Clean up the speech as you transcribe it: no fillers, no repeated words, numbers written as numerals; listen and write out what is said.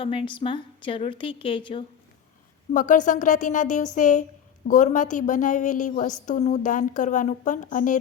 કમેન્ટ્સમાં જરૂરથી કહેજો. મકર સંક્રાંતિના દિવસે ગોળમાંથી બનાવેલી વસ્તુનું દાન કરવાનું પણ અને.